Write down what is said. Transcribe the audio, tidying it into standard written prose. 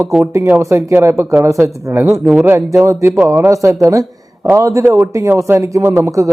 Voting അവസാനിക്കാറായപ്പോൾ കാണാൻ സാധിച്ചിട്ടുണ്ടായിരുന്നു. നൂറ് അഞ്ചാമതെത്തിയപ്പോൾ ആറാം സ്ഥാനത്താണ് ആദ്യ വോട്ടിംഗ് അവസാനിക്കുമ്പോൾ നമുക്ക്.